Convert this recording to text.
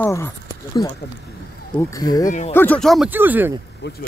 오케이. 형, 저 한번 찍어주세요, 형님.